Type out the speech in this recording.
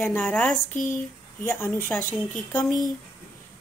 या नाराज़गी या अनुशासन की कमी।